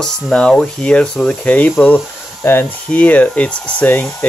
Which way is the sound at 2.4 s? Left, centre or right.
Left.